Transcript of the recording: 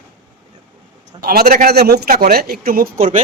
আমাদের এখানে যে মুভটা করে একটু মুভ করবে।